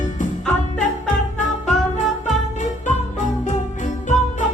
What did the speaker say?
А тепер на барабані бам-бам-бум, бам-бам.